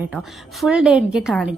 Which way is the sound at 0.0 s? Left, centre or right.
Centre.